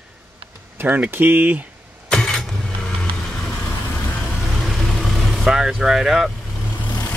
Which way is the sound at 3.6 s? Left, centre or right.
Left.